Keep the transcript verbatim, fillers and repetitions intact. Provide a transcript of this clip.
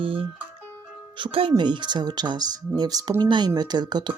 Szukajmy ich cały czas. Nie wspominajmy tylko, tylko.